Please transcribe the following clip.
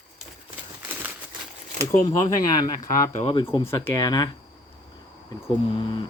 เป็นโคมพร้อมใช้งานนะครับ แต่ว่าเป็นโคมสแกนนะ เป็นโคม